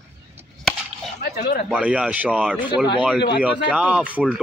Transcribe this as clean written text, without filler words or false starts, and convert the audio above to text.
बढ़िया shot, full ball थी और क्या फुल।